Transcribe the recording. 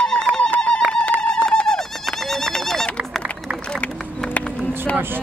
Чӑваш.